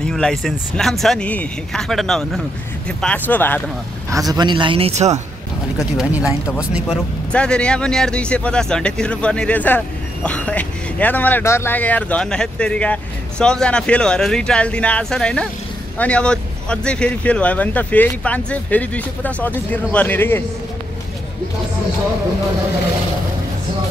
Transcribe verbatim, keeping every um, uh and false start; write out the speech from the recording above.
New licence नाम छ नि, कहाँबाट नहुनु, त्यो पास पो भएको त म। आज पनि लाइनै छ, अलिकति भयो नि लाइन त बस्नै पर्यो। साथीहरू यहाँ पनि यार दुई सय पचास झन्डै तिर्नुपर्ने रहेछ। यहाँ त मलाई डर लाग्यो यार, झन् हेत्तेरिका सबजना फेल भएर रिट्रायल दिन आएछन् होइन, अनि अब अझै फेरि फेल भयो भने त फेरि पाँच सय फेरि दुई सय पचास अझै तिर्नुपर्ने रे के।